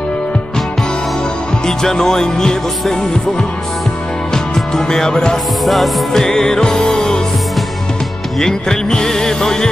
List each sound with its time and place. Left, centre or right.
1.7 s music: centre
4.6 s music: centre
5.7 s music: centre
6.2 s music: centre
8.4 s music: centre